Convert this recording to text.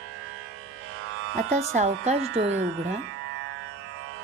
आता सावकाश डोळे उघडा.